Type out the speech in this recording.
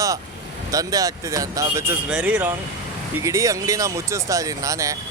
ದಂಧೆ ಆಗ್ತಿದೆ ಅಂತ, which is very wrong. ಈಗ ಇಡೀ ಅಂಗಡಿನ ಮುಚ್ಚಿಸ್ತಾ ಇದ್ದೀನಿ ನಾನೇ.